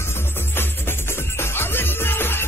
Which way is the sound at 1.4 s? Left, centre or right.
Left.